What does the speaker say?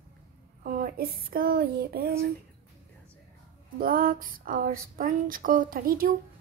और इसको ये पे ब्लॉक्स और स्पंज को 32।